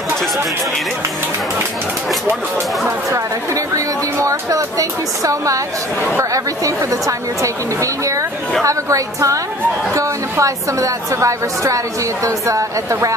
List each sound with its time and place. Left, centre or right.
3.1 s a woman's voice: right